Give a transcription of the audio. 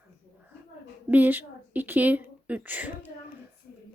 1, 2, 3.